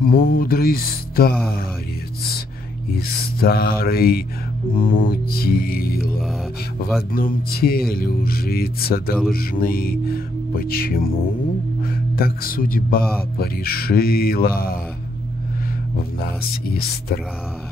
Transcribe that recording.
Мудрый старец и старый мудила в одном теле ужиться должны. Почему так судьба порешила? В нас и страх.